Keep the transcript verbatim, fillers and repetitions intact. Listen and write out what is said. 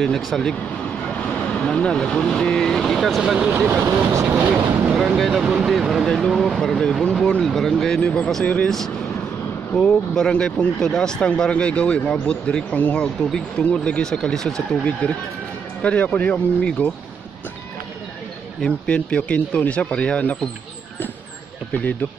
Nagsalig. Nana Lagundi, gikan sa Lagundi padung sa Gawi. Barangay Lagundi, Barangay Looc, Barangay Bonbon, Barangay Nueva Caceres ug Barangay Pungtod, hastang Barangay Gawi maabot diri panguha og tubig tungod lagi sa kalisod sa tubig diri. Kani ako ni amigo Impin Pio Quinto ni siya, pareha na kog apelyido.